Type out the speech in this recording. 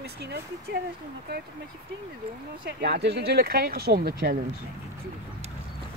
Misschien ook die challenge doen, dan kan je het toch met je vrienden doen? Dan zeg je Ja, het is natuurlijk geen gezonde challenge. Nee, natuurlijk niet.